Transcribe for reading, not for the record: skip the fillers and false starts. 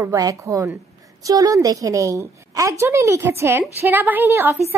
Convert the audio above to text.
এখন চলুন দেখে নেই। একজনে লিখেছেন, সেনাবাহিনী অফিসার।